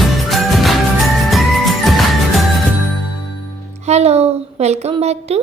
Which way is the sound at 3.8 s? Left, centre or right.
Right.